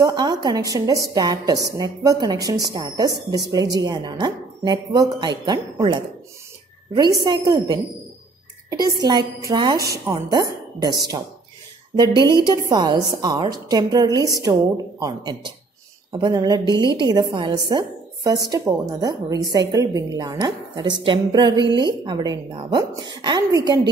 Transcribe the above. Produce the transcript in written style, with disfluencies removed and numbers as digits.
So ആ കണക്ഷന്റെ status, network connection status display ചെയ്യാനാണ് network icon ഉള്ളത്. Recycle bin, it is like trash on the desktop. The deleted files are temporarily stored on it. അപ്പോൾ നമ്മൾ delete ചെയ്ത files first പോകുന്നത് recycle ബിന്നിലാണ്. That is temporarily അവിടെ ഉണ്ടാവും. And we can